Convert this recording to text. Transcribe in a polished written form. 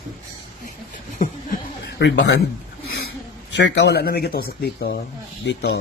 Rebond. Sure ka, wala na may gitusok dito. Dito.